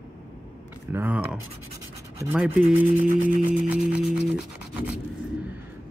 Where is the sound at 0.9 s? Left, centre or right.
Centre.